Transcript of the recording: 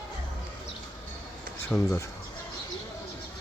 সুন্দর।